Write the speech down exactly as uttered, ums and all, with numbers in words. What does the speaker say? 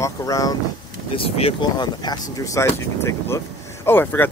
Walk around this vehicle on the passenger side so you can take a look. Oh, I forgot.